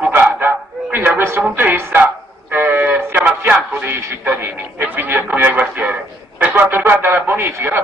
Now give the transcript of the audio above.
Occupata, quindi da questo punto di vista siamo al fianco dei cittadini e quindi del comunità di quartiere. Per quanto riguarda la bonifica.